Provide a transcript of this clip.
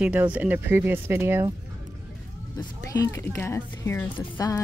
See those in the previous video. This pink Guess, here's the size.